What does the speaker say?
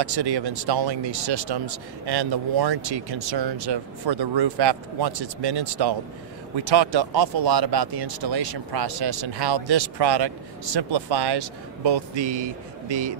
Complexity of installing these systems and the warranty concerns for the roof once it's been installed. We talked an awful lot about the installation process and how this product simplifies both the